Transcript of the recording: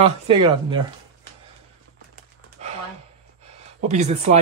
Take it off from there. Why? Well, because it slides.